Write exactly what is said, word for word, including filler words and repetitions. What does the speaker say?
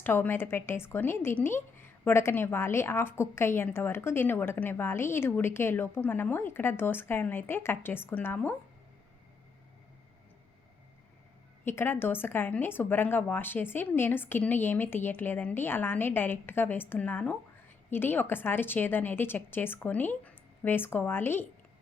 Stove మీద పెట్టేసుకొని దీన్ని ఉడకనివ్వాలి. హాఫ్ కుక్ అయ్యేంత వరకు దీన్ని ఉడకనివ్వాలి. ఇది ఉడికేలోపు మనము ఇక్కడ దోసకాయలను అయితే కట్ చేసుకుందాము. ఇక్కడ దోసకాయని శుభ్రంగా వాష్ చేసి నేను స్కిన్ ఏమీ తీయట్లేదండి, అలానే డైరెక్ట్గా వేస్తున్నాను. ఇది ఒకసారి చేదు అనేది చెక్ చేసుకొని వేసుకోవాలి.